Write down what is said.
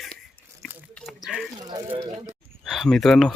मित्रांनो.